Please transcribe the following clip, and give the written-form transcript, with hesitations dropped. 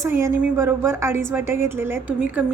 साह्याने मी बरोबर 2.5 वाट्या घेतलेल्या आहेत. तुम्ही कमी